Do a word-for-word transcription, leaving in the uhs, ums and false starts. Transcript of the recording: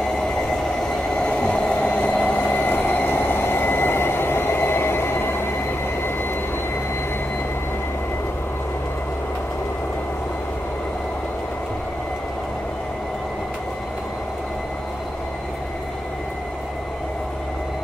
(no speech)